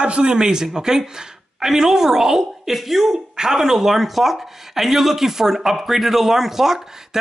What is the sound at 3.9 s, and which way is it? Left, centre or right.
Speech, centre.